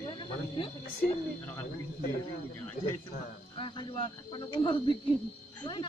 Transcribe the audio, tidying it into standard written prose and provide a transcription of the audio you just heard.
Mana? Ke sini. Orang bikin sendiri, bikin aja itu. Ah, keluar. Mana gua harus bikin.